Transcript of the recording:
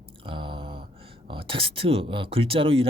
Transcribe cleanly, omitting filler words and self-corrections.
텍스트 글자로.